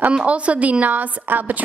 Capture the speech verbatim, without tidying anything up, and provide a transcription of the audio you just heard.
Um, also the NARS Albatross.